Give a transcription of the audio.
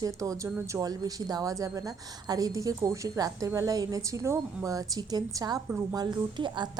তো ওর জন্য জল বেশি দেওয়া যাবে না। আর এইদিকে কৌশিক রাত্রেবেলা এনেছিল চিকেন চাপ, রুমাল রুটি আর।